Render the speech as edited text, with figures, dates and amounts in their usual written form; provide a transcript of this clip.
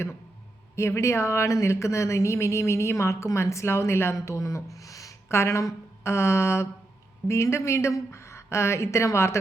എവിടെയാണ് നിൽക്കുന്നതെന്ന് ഇനിയും ഇനിയും ഇനിയും ആർക്കും മനസ്സിലാവുന്നില്ല എന്ന് തോന്നുന്നു. കാരണം വീണ്ടും വീണ്ടും ഇത്തരം വാർത്തകൾ.